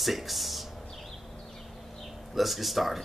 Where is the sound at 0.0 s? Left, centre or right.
Centre.